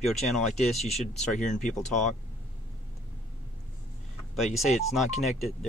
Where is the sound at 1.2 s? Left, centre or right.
Left.